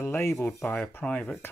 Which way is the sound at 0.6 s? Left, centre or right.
Left.